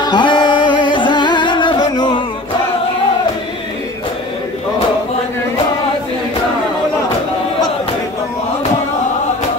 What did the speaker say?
हाय ज़ैनब नू।